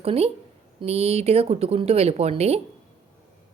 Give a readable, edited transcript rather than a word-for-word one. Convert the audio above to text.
నీట్గా కుట్టుకుంటూ వెళ్ళిపోండి.